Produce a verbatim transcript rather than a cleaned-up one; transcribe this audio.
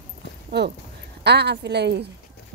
Oh. Ah, a fileira.